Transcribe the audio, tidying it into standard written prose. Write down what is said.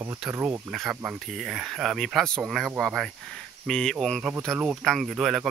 พระพุทธรูปนะครับ บางทีมีพระสงฆ์นะครับขออภัย มีองค์พระพุทธรูปตั้งอยู่ด้วยแล้วก็